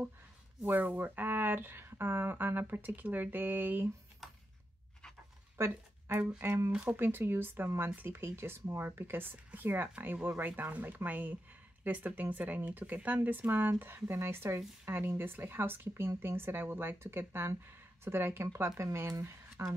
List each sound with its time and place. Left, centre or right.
0.7 s speech: right
4.2 s a sound: centre
5.6 s a sound: right
6.4 s speech: right
6.7 s speech: right
7.0 s speech: right
18.8 s speech: right